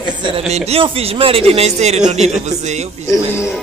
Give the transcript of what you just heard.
Sinceramente, eu fiz mal de nascer, Tonito, você. Eu fiz mal.